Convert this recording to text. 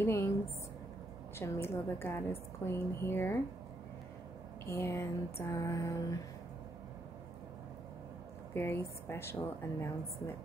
Greetings, Jamillah the Goddess Queen here, and very special announcement